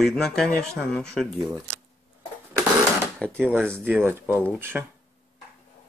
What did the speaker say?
Видно, конечно, но что делать. Хотелось сделать получше.